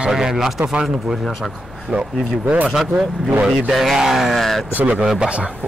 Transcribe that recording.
Saco. En Last of Us no puedes ir a saco. No. If you go a saco, you'll be dead. Eso es lo que me pasa.